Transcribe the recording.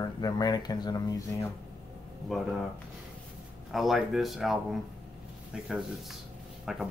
They're mannequins in a museum. But I like this album because it's like a